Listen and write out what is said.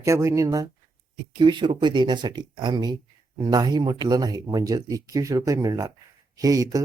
लाडक्या बहिणींना 2100 रुपये देण्यासाठी आम्ही नाही म्हटलं नाही, म्हणजेच 2100 रुपये मिळणार हे इथं.